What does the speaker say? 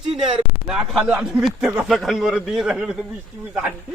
না খালু, আমি মিথ্যে কথা কান মরে দিয়ে যাবে, মিষ্টি মুই জানি।